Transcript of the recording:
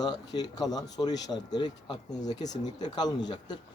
Ki kalan soru işaretleri aklınıza kesinlikle kalmayacaktır.